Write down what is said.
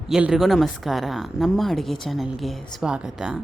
ಎಲ್ರಿಗೂ ನಮಸ್ಕಾರ. ನಮ್ಮ ಅಡುಗೆ ಚಾನೆಲ್ಗೆ ಸ್ವಾಗತ.